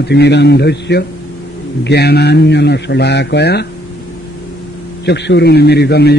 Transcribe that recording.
তিমিরান্ধস্য জ্ঞানাঞ্জন শলাকয়া চক্ষুরুন্মীলিতং।